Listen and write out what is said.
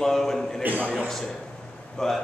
And everybody else said. But.